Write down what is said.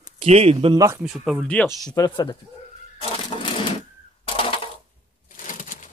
Qui est une bonne marque, mais je ne peux pas vous le dire, je suis pas là pour faire de la pub.